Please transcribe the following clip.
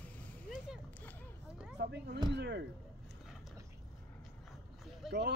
Stop being a loser. Go.